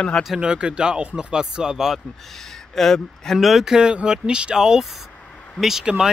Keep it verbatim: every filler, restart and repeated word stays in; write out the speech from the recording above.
Hat Herr Nölke da auch noch was zu erwarten. Ähm, Herr Nölke hört nicht auf, mich gemein